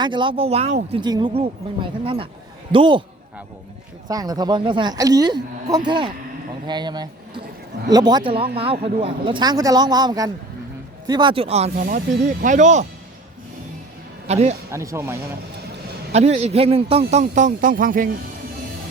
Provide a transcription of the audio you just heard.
างจะร้องว่าว้าวจริง ๆ ลูกๆใหม่ๆทั้งนั้นอ่ะ ดู ครับผม สร้างแล้วทะเบิงก็สร้างอหลีของแท้ ของแท้ใช่ไหม แล้วบอสจะร้องว้าวคอยดูอ่ะแล้วช้างก็จะร้องว้าวเหมือนกัน อือฮึ ที่ว่าจุดอ่อนสาวน้อยปีนี้คอยดู อันนี้ อันนี้โชว์ใหม่ใช่ไหม อันนี้อีกเพลงหนึ่งต้องฟังเพลง